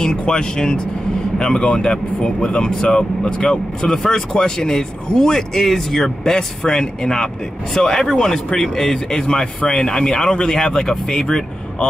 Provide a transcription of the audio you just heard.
Questions, and I'm gonna go in depth with them, so let's go. So the first question is, who is your best friend in Optic? So everyone is my friend. I mean, I don't really have like a favorite.